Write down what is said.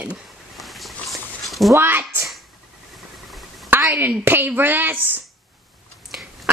What? I didn't pay for this!